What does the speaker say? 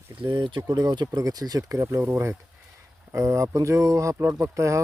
इथले चिकोडे गावचे प्रगतशील शेतकरी आपल्याबरोबर आहेत. आपण जो हा प्लॉट बघताय हा.